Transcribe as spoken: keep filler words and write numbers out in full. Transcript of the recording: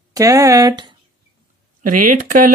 Cat. Red color.